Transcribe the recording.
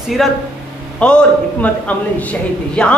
सीरत और हिकमत अमली यही थी। यहाँ।